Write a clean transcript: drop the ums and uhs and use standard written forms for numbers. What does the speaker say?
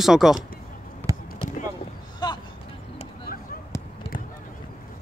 Encore.